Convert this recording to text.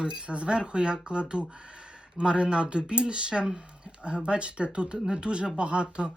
Зверху я кладу маринаду більше. Бачите, тут не дуже багато.